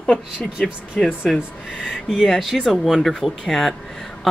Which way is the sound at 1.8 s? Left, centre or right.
Centre.